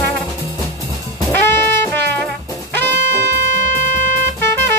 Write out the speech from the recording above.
(no speech)